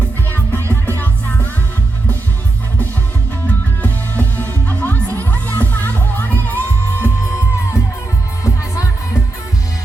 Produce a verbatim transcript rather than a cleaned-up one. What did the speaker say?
ยาวไปครับพี่น้องจ๋า เอาขอเสียงคนอยากหมาผัวได้เลย อาซ่อน